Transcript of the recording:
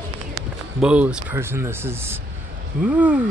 Whoa, this person, this is... Ooh.